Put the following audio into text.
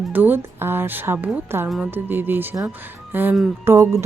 দুধ আর সাবু, তার মধ্যে দিয়ে দিয়েছিলাম টক।